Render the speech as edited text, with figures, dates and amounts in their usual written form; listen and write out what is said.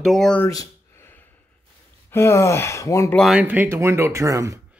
Doors, one blind, paint the window trim.